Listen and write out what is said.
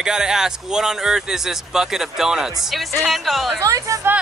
I got to ask, what on earth is this bucket of donuts? It was $10. It was only $10.